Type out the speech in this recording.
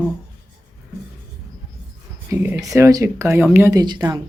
이게 쓰러질까 염려되지도 않고.